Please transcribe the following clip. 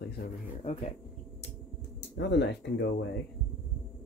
Place over here. Okay. Now the knife can go away.